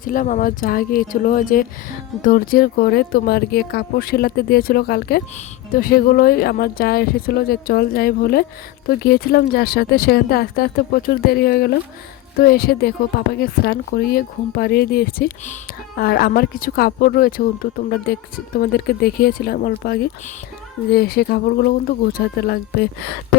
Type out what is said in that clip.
ছিলাম, আমার যা গিয়েছিলো যে দর্জির করে তোমার গিয়ে কাপড় সেলাতে দিয়েছিল কালকে, তো সেগুলোই আমার যা এসেছিলো যে চল যাই বলে, তো গিয়েছিলাম যার সাথে। সেখান থেকে আস্তে আস্তে প্রচুর দেরি হয়ে গেল। তো এসে দেখো পাপাকে স্নান করিয়ে ঘুম পাড়িয়ে দিয়েছি। আর আমার কিছু কাপড় রয়েছে কিন্তু তোমরা তোমাদেরকে দেখিয়েছিলাম অল্প আগে, যে সে কাপড়গুলো কিন্তু গোছাতে লাগবে। তো।